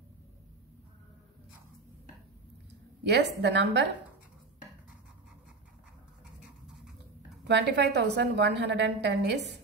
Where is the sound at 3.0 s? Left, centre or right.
Right.